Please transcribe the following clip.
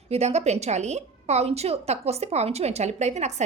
విధంగా పెంచాలి. పావించు తక్కువ వస్తే పావించు పెంచాలి. ఇప్పుడైతే నాకు.